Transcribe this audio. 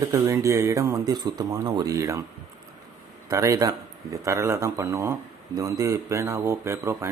இருக்க வேண்டிய இடம் வந்து சுத்தமான ஒரு இடம், தரை தான். இது தரையில் தான் பண்ணுவோம். இது வந்து பேனாவோ பேப்பரோ.